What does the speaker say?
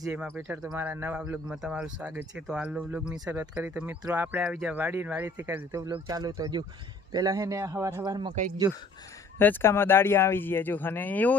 જેમાં પેઠળ તો મારા નવા બ્લોગમાં તમારું સ્વાગત છે. તો હાલનો બ્લોગની શરૂઆત કરી તો મિત્રો, આપણે આવી જાય વાડી, વાડીથી કરી તો બ્લોગ ચાલુ. તો જો પહેલાં હે ને હવાર હવારમાં કંઈક જો રચકામાં દાળિયા આવી ગયા જો, અને એવો.